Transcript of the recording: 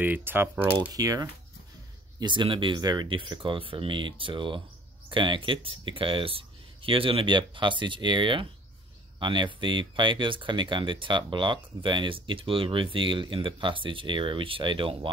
The top row here is going to be very difficult for me to connect it because here's going to be a passage area, and if the pipe is connected on the top block, then it will reveal in the passage area, which I don't want.